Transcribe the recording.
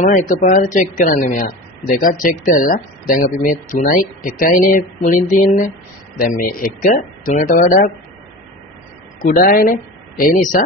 තමයි එකපාර චෙක් කරන්නේ මෙයා. දෙකක් චෙක් කරලා දැන් අපි මේ 3යි 1යි නේ මුලින් තියෙන්නේ. දැන් මේ 1 3ට වඩා කුඩායිනේ. ඒ නිසා.